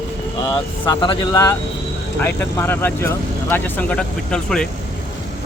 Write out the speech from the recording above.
सातारा जिल्हा आयटक महाराष्ट्र राज्य राज्य संघटक विठ्ठल सुळे.